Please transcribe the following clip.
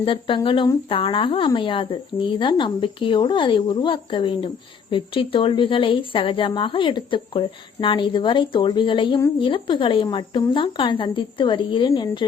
சந்தர்ப்பங்களும் தானாக அமையாது. நீதான் நம்பிக்கையோடு அதை உருவாக்க வேண்டும். வெற்றி தோல்விகளை சகஜமாக எடுத்துக்கொள். நான் இதுவரை தோல்விகளையும் இழப்புகளையும் மட்டும்தான் சந்தித்து வருகிறேன் என்று.